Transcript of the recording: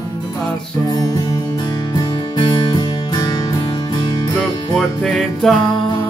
To my song. Look what they've done.